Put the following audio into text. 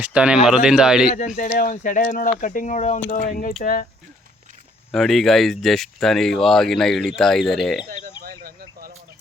ತಾನೇ ಮರದಿಂದ ಇಳಿ ಅಂತೇಳಿ ಒಂದ್ ಸೆಡೆ ನೋಡೋ, ಕಟಿಂಗ್ ನೋಡೋ, ಒಂದು ಹೆಂಗೈತೆ. ನೋಡಿ ಗೈಸ್, ಜಸ್ಟ್ ತಾನೇ ಇವಾಗಿನ ಇಳಿತಾ ಇದ್ದಾರೆ.